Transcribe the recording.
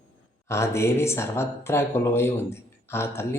ఆ దేవి సర్వత్రా కొలువై ఉంది. ఆ తల్లి.